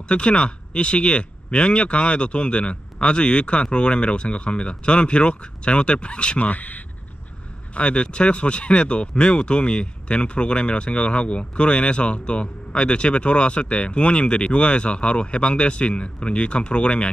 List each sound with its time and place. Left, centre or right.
0.1 s speech: left
6.4 s speech: left
7.7 s speech: left